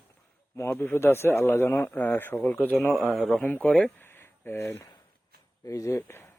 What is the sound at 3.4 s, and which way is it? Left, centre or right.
Speech, centre.